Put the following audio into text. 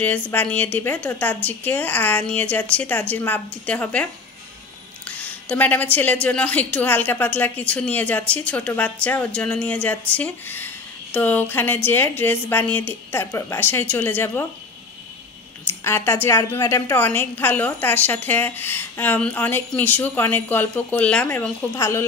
Dress বানিয়ে দিবে। তো তাজিকে নিয়ে যাচ্ছি, তাজির মাপ দিতে হবে। তো ম্যাডামের ছেলের জন্য একটু হালকা পাতলা কিছু নিয়ে যাচ্ছি, ছোট বাচ্চা, ওর জন্য নিয়ে যাচ্ছি। তো ওখানে যেয়ে ড্রেস বানিয়ে তারপর বাসায় চলে যাব। আর তাজির আরবি ম্যাডামটা অনেক ভালো, তার সাথে অনেক মিশুক, অনেক গল্প করলাম এবং খুব ভালো।